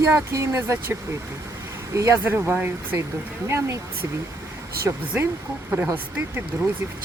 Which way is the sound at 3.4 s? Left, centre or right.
Right.